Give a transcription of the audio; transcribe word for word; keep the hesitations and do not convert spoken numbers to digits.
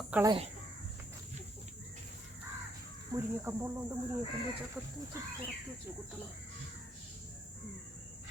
മക്കളെ, മുരിങ്ങക്കമ്പുള്ളതുകൊണ്ട് മുരിങ്ങക്കമ്പ് വെച്ച് അകത്ത് വെച്ച് പുറത്ത് വെച്ച് കുത്തണം.